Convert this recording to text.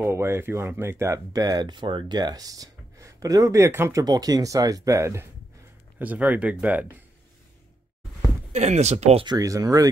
Away if you want to make that bed for a guest. But it would be a comfortable king-size bed. It's a very big bed. And this upholstery is in really